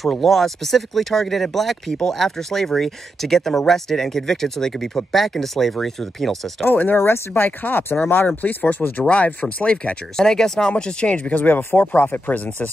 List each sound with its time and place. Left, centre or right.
0.0 s speech: centre
6.6 s speech: left
10.1 s speech: centre; by 12.6 s left